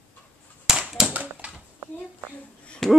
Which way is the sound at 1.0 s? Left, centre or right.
Right.